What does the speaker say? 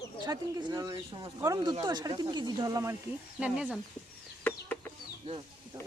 3.5 KG গরম দুধ তো 3.5 কেজি ধরলাম আর কি। নেন, নিয়ে যান।